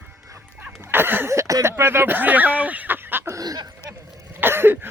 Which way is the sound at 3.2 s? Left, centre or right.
Right.